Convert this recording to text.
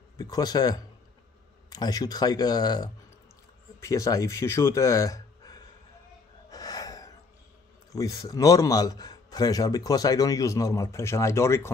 Because I shoot high PSI. If you shoot with normal pressure, because I don't use normal pressure, I don't recommend.